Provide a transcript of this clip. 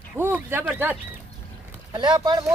ખૂબ જબરજસ્ત. અલ્યા પણ.